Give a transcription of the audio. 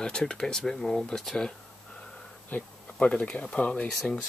Took to bits a bit more, but they bugger to get apart these things.